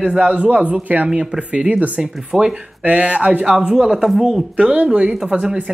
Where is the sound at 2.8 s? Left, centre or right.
Right.